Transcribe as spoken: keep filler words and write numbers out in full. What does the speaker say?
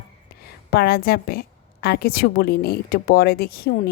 পারা যাবে, আর কিছু বলিনি। একটু পরে দেখি উনি।